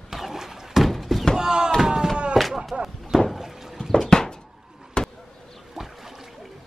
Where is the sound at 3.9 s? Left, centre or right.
Centre.